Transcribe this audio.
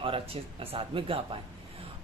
और अच्छे साथ में गा पाएँ।